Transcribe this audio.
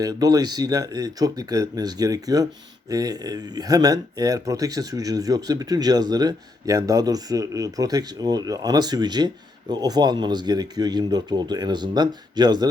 Dolayısıyla çok dikkat etmeniz gerekiyor. Hemen eğer protection switch'iniz yoksa bütün cihazları, yani daha doğrusu ana switch'i off'a almanız gerekiyor, 24 voltu en azından cihazları.